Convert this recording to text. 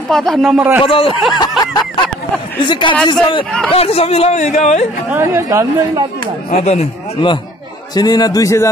50 number. 50। इसे कान्छी सबै, कान्छी सबै लाउ हिँगा है। अनि धन्नै लाग्छ। त नि, ल। छिनिना 200 जना।